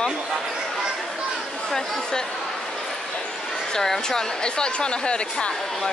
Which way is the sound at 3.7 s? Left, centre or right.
Centre.